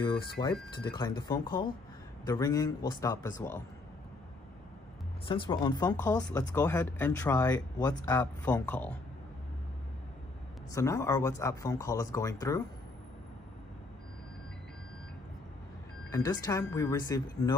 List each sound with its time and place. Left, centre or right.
0.0 s speech: centre
5.3 s speech: centre
10.7 s speech: centre
16.1 s speech: centre